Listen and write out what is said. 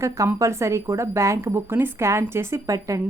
Compulsory కూడా bank బుక్ని scan చేసి పెట్టండి.